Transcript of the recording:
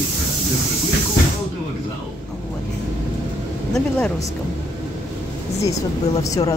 Вот. На белорусском. Здесь вот было все.